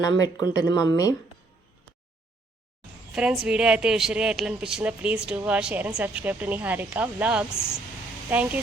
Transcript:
అన్నం పెట్టుకుంటుంది mummy. Friends, video అయితే హుషారుగా ఎట్లా అనిపించిందో please do watch, share and subscribe to Niharika vlogs. Thank you.